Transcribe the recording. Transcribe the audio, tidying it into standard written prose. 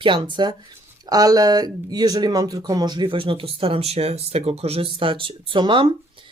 piance, ale jeżeli mam tylko możliwość, no to staram się z tego korzystać, co mam.